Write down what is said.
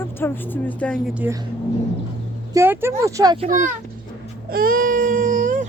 Tam üstümüzden gidiyor. Gördün mü uçarken?